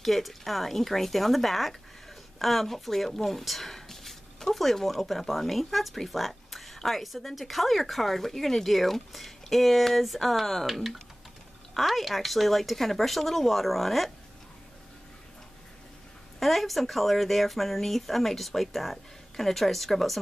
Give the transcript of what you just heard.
get ink or anything on the back. Hopefully it won't open up on me. That's pretty flat. All right, so then to color your card, what you're going to do is I actually like to kind of brush a little water on it. And I have some color there from underneath. I might just wipe that, kind of try to scrub out some